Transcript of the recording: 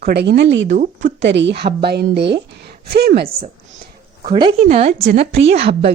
ಕೊಡಗಿನಲ್ಲಿ ಇದು ಪುತ್ತರಿ ಹಬ್ಬ ಎಂದೇ ಫೇಮಸ್. ಕೊಡಗಿನ ಜನಪ್ರಿಯ ಹಬ್ಬ.